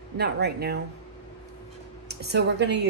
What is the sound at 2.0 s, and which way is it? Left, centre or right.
Speech, right.